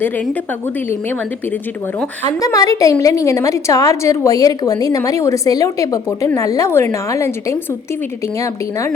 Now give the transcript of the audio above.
ரெண்டு பகுதியிலையுமே வந்து பிரிஞ்சிட்டு வரும். அந்த மாதிரி டைமில் நீங்கள் இந்த மாதிரி சார்ஜர் ஒயருக்கு வந்து இந்த மாதிரி ஒரு செல்லோ டேப்பை போட்டு நல்லா ஒரு 4-5 டைம் சுற்றி விட்டுட்டீங்க அப்படின்னா.